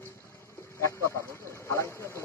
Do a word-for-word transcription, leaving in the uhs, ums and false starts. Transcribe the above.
এক কথা বলতে।